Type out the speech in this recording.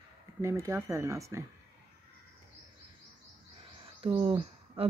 इतने में क्या फैलना उसने। तो अब।